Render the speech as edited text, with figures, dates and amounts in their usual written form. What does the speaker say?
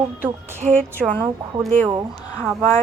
খুব দুঃখজনক হলেও আবার।